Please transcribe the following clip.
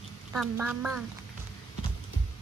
Pamamang.